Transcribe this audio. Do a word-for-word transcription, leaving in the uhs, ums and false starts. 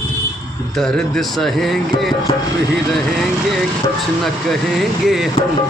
दर्द सहेंगे चुप ही रहेंगे कुछ न कहेंगे हम।